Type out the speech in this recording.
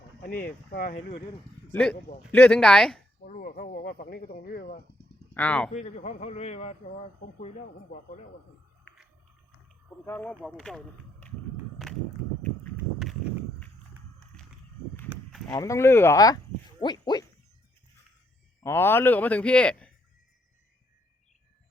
อันนี้ก็ให้ลื้อด้วย ลื้อ เขาบอก เลือถึงไหน บ่รู้เขาบอกว่าฝั่งนี้ก็ต้องลื้อว่า อ้าว คุยกับเจ้าของเขาเลยว่าผมคุยแล้วผมบอกเขาแล้วว่าผมทางว่าบอกมึงเจ้านี่ อ๋อ มันต้องลื้อเหรอ อุ้ยอุ้ยอ๋อลื้อออกมาถึงพี่